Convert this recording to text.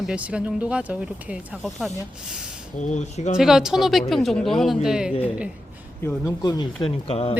몇 시간 정도 가죠? 이렇게 작업하면. 그 시간은 제가 1500평 정도 하는데 이제 예. 요 눈금이 있으니까.